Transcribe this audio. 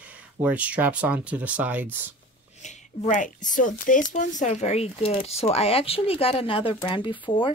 where it straps onto the sides. Right. So these ones are very good. So I actually got another brand before.